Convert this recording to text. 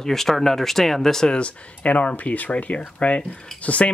You're starting to understand this is an arm piece right here, right? So same